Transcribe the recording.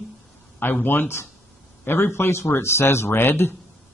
I want every place where it says red.